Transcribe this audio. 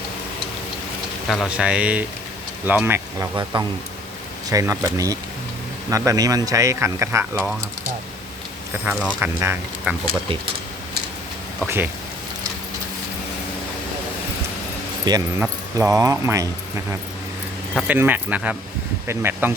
ถ้าเราใช้ ล้อแม็กเราก็ต้อง ใช้น็อตแบบนี้ น็อตแบบนี้มันใช้ขันกระทะล้อครับ ครับ กระทะล้อขันได้ตามปกติ โอเค เปลี่ยนน็อตล้อใหม่นะครับ ถ้าเป็นแม็กนะครับ เป็นแม็กต้อง